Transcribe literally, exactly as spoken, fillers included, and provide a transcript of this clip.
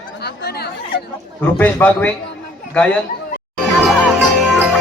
रुपेश बागवे गायन.